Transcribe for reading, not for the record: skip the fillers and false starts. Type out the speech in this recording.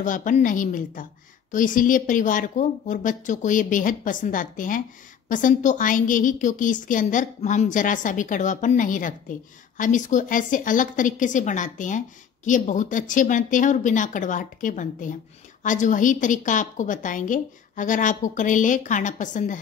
कड़वापन नहीं मिलता। तो इसीलिए परिवार को और बच्चों को ये बेहद पसंद आते हैं। पसंद तो आएंगे ही, क्योंकि इसके अंदर हम जरा सा भी कड़वापन नहीं रखते। हम इसको ऐसे अलग तरीके से बनाते हैं कि ये बहुत अच्छे बनते हैं और बिना कड़वाहट के बनते हैं। आज वही तरीका आपको बताएंगे। अगर आपको करेले खाना पसंद है।